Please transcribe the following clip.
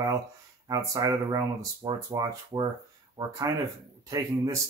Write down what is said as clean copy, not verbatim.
Outside of the realm of the sports watch, we're kind of taking this